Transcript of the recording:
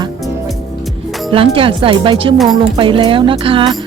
หลังจากใส่ใบชะมวงลงไปแล้วนะคะ